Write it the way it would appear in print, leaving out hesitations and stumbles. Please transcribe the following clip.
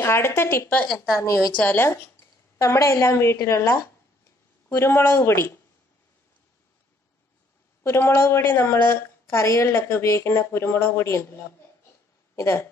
അടുത്ത ടിപ്പ് എന്താണെന്ന് ചോദിച്ചാൽ, നമ്മുടെ എല്ലാം വീട്ടിലുള്ള കുരുമുളക് പൊടി. കുരുമുളക് പൊടി നമ്മൾ കറികളിലൊക്കെ ഉപയോഗിക്കുന്ന കുരുമുളക് പൊടി ഉണ്ടല്ലോ, ഇത്.